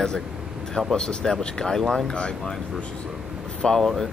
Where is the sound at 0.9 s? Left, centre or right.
Centre.